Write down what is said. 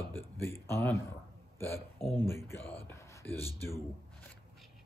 The honor that only God is due.